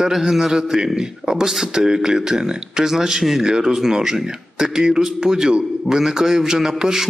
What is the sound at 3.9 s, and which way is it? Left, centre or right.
Speech, centre.